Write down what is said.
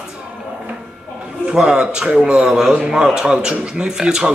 Du har 300 hvad? 130.000, ikke?